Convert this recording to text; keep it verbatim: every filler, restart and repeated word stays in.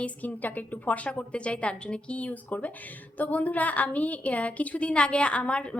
স্কিনটাকে একটু ফর্সা করতে চাই, তার জন্য কি ইউজ করবে। তো বন্ধুরা, আমি কিছুদিন আগে আমার